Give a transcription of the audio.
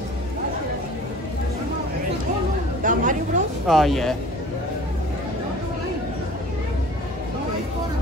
The Mario Bros? Oh, yeah.